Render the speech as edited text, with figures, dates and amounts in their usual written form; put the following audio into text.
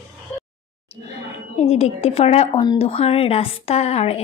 এই যে দেখতে পারা অন্ধকার রাস্তা আর।